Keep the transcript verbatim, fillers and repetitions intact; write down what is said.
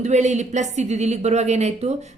ಒಂದು ವೇಳೆ ಇಲ್ಲಿ ಪ್ಲಸ್ ಇದ್ದಿದ್ದು ಇಲ್ಲಿಗೆ ಬರುವಾಗ ಏನಾಯ್ತು?